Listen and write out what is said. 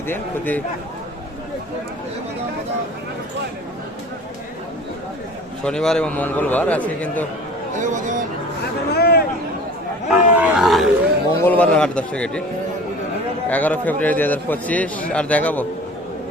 দিন প্রতি শনিবার এবং মঙ্গলবার। আজকে কিন্তু মঙ্গলবারের হাট দর্শক, এটি 11 ফেব্রুয়ারি 2025। আর দেখাবো।